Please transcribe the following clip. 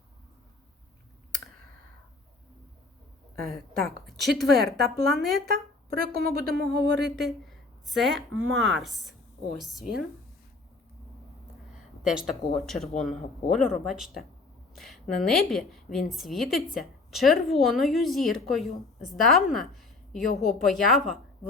Так, четверта планета, про яку ми будемо говорити, це Марс. Ось він. Теж такого червоного кольору, бачите? На небі він світиться червоною зіркою. Здавна його поява